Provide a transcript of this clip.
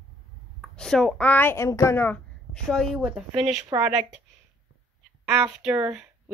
So I am gonna show you what the finished product after.